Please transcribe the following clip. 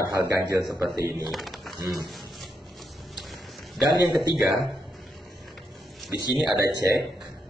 Hal ganjil seperti ini. Dan yang ketiga, di sini ada cek.